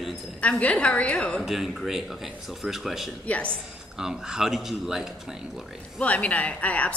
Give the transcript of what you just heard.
Doing today? I'm good. How are you? I'm doing great. Okay, so first question. Yes. How did you like playing Glory? Well, I mean, I